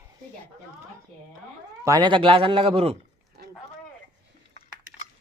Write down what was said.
पाण्याचा ग्लास आणला का भरून?